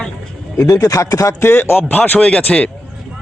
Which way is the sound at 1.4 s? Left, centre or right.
Left.